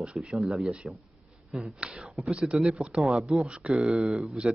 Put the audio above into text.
Construction de l'aviation. On peut s'étonner pourtant à Bourges que vous êtes